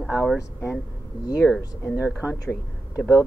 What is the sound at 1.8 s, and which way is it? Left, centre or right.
Speech, left.